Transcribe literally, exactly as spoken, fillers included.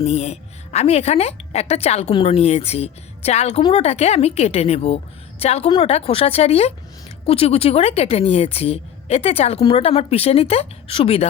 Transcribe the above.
নিয়ে। আমি এখানে একটা চাল কুমড়ো নিয়েছি। চাল কুমড়োটাকে আমি কেটে নেব। চাল কুমড়োটা খোসা ছাড়িয়ে কুচি কুচি করে কেটে নিয়েছি। এতে চাল কুমড়োটা আমার পিষে নিতে সুবিধা।